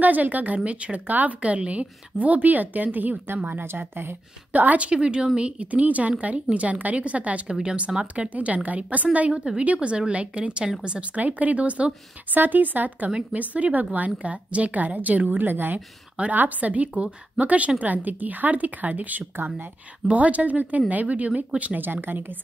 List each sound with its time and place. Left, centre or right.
0.0 s a woman's voice: right
4.5 s a woman's voice: right